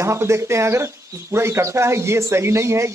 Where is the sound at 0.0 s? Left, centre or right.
Right.